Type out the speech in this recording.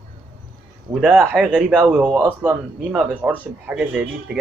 وده حاجة غريبة قوي، هو أصلا مين ما بيشعرش بحاجة زي دي تجاه.